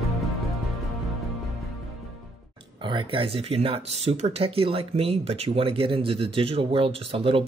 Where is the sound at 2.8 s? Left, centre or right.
Centre.